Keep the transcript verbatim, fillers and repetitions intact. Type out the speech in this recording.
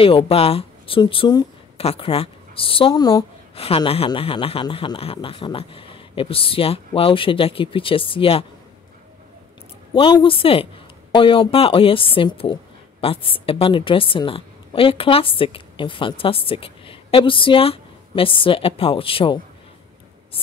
Yɛ ɔbaa tuntum kakra, sɔɔnɔ hana hana hana hana hana hana hana. Abusua, woahwɛ Jackie pictures yi a, wɔahu sɛ ɔyɛ ɔbaa a ɔyɛ simple, but ɛba ne dressing a, ɔyɛ classic and fantastic. Abusua, mɛsrɛ ɛpa wo kyɛw.